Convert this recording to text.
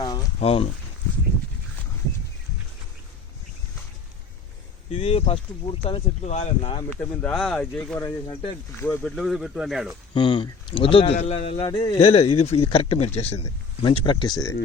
అవును. ఇది ఫస్ట్ పూడ్చానే చెట్లు రాలేనా మిట్ట మీద. జయకుమార్ ఏం చేసినంటే బెడ్ల మీద పెట్టు అన్నాడు. వద్దు వద్దు. అల్లాడి అల్లాడి. లేదు, ఇది కరెక్ట్, మీరు చేసింది మంచి ప్రాక్టీస్ ఇది.